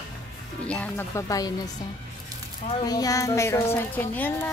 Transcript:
Ayan, magbabayad na siya. Ayan, mayroon siyang tsinelas.